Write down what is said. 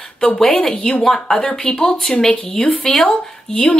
The way that you want other people to make you feel, you